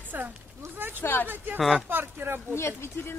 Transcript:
Ну, значит, можно тебе в зоопарке работать. Нет, ветеринар.